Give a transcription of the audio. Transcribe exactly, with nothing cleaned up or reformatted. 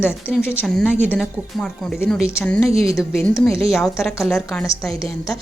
ಹತ್ತು ನಿಮಿಷ ಚೆನ್ನಾಗಿ ಇದನ್ನು ಕುಕ್ ಮಾಡ್ಕೊಂಡಿದ್ದೀನಿ. ನೋಡಿ, ಚೆನ್ನಾಗಿ ಇದು ಬೆಂದ ಮೇಲೆ ಯಾವ ಥರ ಕಲರ್ ಕಾಣಿಸ್ತಾ ಇದೆ ಅಂತ.